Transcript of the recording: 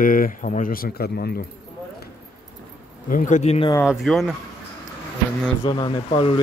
Am ajuns în Kathmandu. Încă din avion, în zona Nepalului.